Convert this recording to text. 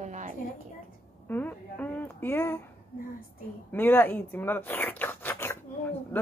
Yeah. Nasty. Me that eat him.